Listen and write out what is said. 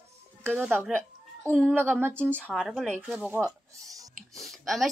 ꯀꯩꯅꯣ ꯇꯧꯈ꯭ꯔꯦ, ꯎꯪꯂꯒ ꯃꯆꯤꯡ ꯁꯥꯔꯒ ꯂꯩꯈ꯭ꯔꯦꯕꯀꯣ꯫